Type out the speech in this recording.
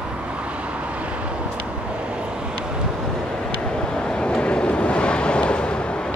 (no speech)